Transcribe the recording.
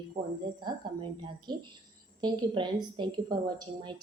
ಅಂದರೆ ಸಹ comment hockey. Thank you friends, thank you for watching my.